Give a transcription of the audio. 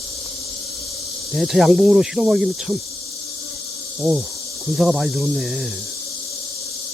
내 차 양봉으로 실험하기는 참, 어우, 군사가 많이 늘었네.